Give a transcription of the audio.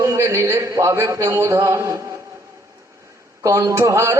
সঙ্গে নিলে পাবে প্রেমধন। কণ্ঠহার।